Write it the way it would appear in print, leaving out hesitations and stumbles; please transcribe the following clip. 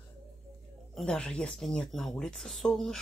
Даже если нет на улице солнышка.